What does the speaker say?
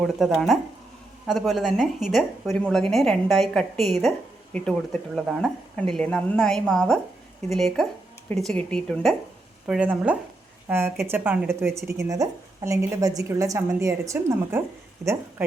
കൊടുത്തതാണ്. അതുപോലെ തന്നെ ഇത് ഒരു മുളകിനെ രണ്ടായി കട്ട് ചെയ്ത് ഇട്ട് കൊടുത്തിട്ടുള്ളതാണ്. കണ്ടില്ലേ, നന്നായി മാവ് ഇതിലേക്ക് പിടിച്ച് കിട്ടിയിട്ടുണ്ട്. അപ്പോഴേ നമ്മൾ കെച്ചപ്പാണ് എടുത്ത് വെച്ചിരിക്കുന്നത്. അല്ലെങ്കിൽ ബജ്ജിക്കുള്ള ചമ്മന്തി അരച്ചും നമുക്ക് ഇത്.